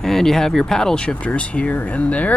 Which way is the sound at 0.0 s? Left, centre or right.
Centre.